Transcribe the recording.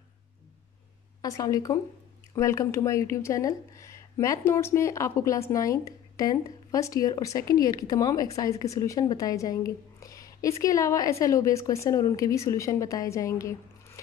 अस्सलाम वालेकुम, welcome to my YouTube channel Math Notes में आपको class 9th, 10th, first year और सेकंड ईयर की तमाम एक्सरसाइज के सोल्यूशन बताए जाएंगे। इसके अलावा SLO based question और उनके भी सोल्यूशन बताए जाएंगे।